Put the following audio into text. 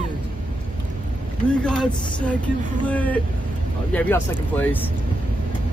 We got second place. Oh, yeah, we got second place.